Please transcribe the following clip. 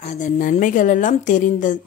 அதன் நன்மைகளெல்லாம் தெரிந்த.